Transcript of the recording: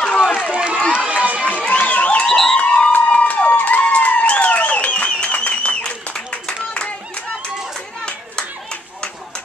Just a few points off the clock.